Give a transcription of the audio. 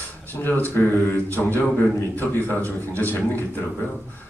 심지어 그 정재영 배우님 인터뷰 기사 중에 굉장히 재밌는 게 있더라고요.